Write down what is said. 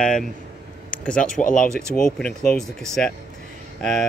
because that's what allows it to open and close the cassette.